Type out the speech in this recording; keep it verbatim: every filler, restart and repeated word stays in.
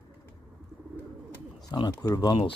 Sana kurban olsun.